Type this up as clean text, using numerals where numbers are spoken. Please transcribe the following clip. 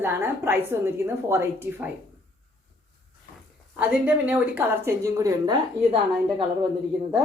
Price വന്നിരിക്കുന്നത് 485. അതിന്റെ പിന്നെ ഒരു കളർ ചേഞ്ചും കൂടി ഉണ്ട്. ഇതാണ് അതിന്റെ കളർ വന്നിരിക്കുന്നത്.